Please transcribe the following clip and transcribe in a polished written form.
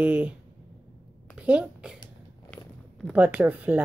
Pink butterfly.